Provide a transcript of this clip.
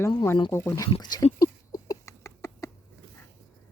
Alam kung anong kukunin ko dyan.